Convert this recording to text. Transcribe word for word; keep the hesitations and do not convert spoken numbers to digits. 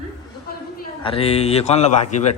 अरे, हे कोणाला भाग्य भेट.